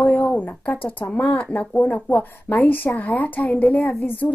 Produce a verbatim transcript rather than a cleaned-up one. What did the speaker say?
Unakata tamaa na kuona kuwa maisha hayataendelea vizuri.